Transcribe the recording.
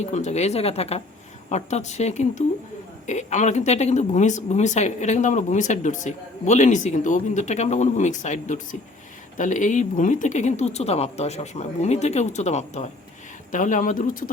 কোন জায়গায়? এই জায়গা থাকা, অর্থাৎ সে কিন্তু আমরা কিন্তু এটা কিন্তু ভূমি ভূমি সাইড, এটা কিন্তু আমরা ভূমি সাইড ধরছি বলে নিছি, কিন্তু ও বিন্দুটাকে আমরা অনুভূমিক সাইড ধরছি। তাহলে এই ভূমি থেকে কিন্তু উচ্চতা মাপতে হয় সবসময়, ভূমি থেকে উচ্চতা মাপতে হয়। তাহলে আমাদের উচ্চতা।